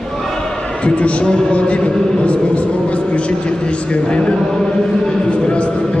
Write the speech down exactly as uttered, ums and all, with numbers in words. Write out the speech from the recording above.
Тютюшов Владимир, Московская область, включить техническое время. В красном.